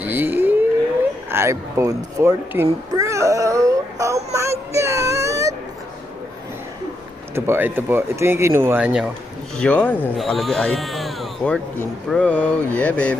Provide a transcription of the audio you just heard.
iPhone 14 Pro! Oh my God! Ito po, ito po. Ito yung kinuha niya, oh. Yun, nakalagay iPhone 14 Pro. Yeah, baby.